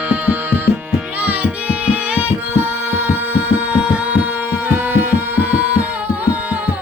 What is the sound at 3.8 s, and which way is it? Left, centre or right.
Music, right.